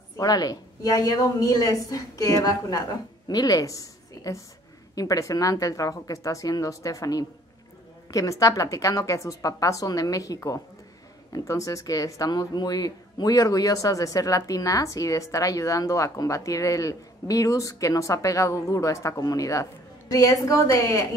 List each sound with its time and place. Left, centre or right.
0.2 s a woman's voice: left